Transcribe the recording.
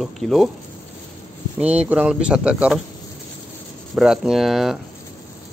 Kilo. Ini kurang lebih satu ekor beratnya.